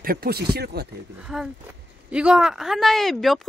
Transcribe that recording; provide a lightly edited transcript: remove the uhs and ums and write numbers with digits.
100포씩 실을 것 같아요. 여기는. 이거 하나에 몇